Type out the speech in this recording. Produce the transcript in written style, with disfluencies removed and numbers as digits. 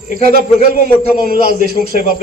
एखादा प्रगल्भ मोठा माणूस आज देशमुख साहेब आपल्या.